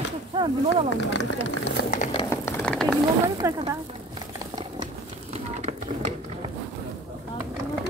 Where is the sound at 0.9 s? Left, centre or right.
Left.